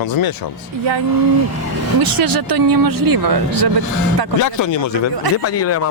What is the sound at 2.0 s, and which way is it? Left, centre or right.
Speech, right.